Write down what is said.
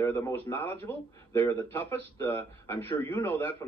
They're the most knowledgeable. They're the toughest. I'm sure you know that from